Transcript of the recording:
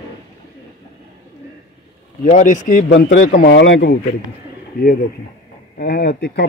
यार इसकी बनतरे कमाल है कबूतर की। ये देखें, तिखा।